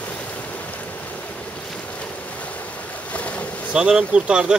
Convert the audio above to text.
Sanırım kurtardı.